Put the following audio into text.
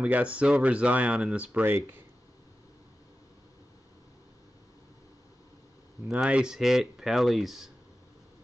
We got Silver Zion in this break. Nice hit, Pellies.